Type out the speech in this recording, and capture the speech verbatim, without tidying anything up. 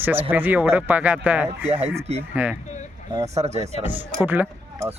सस्पेज एवढं पाक आता. ते आहेच की. हं. अं, सरजा आहे, सरजा. कुठलं? अं,